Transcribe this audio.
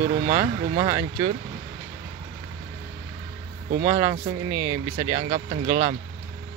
Rumah hancur. Rumah langsung ini bisa dianggap tenggelam.